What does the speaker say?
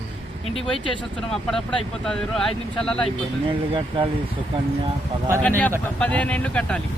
ఇంటికి పోయి చేసి వస్తున్నాం. అప్పుడప్పుడు అయిపోతుంది, 5 నిమిషాలలో అయిపోతుంది. ఎన్నేళ్ళు కట్టాలి సుకన్య? 15 ఏళ్ళు కట్టాలి.